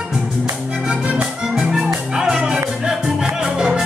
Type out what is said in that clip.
Álvaro Pumarejo.